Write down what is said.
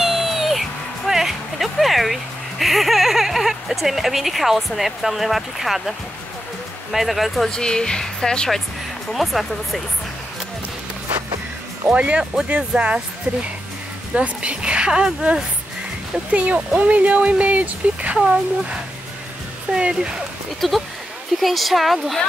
Ué, cadê o Perry? Eu vim de calça, né? Pra não levar picada. Mas agora eu tô de saia shorts. Vou mostrar pra vocês. Olha o desastre das picadas. Eu tenho 1,5 milhão de picada. Sério. E tudo fica inchado.